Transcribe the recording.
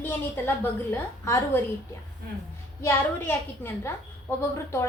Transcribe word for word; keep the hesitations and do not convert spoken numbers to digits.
ಇಲ್ಲಿ ಏನೈತಲ್ಲ ಬಗಲ್ ಆರೂವರೆ ಇಟ್ಯ. ಈ ಆರೂವರೆ ಯಾಕೆ ಇಟ್ನಿ ಅಂದ್ರೆ ಒಬ್ಬೊಬ್ರು ತೋಳ.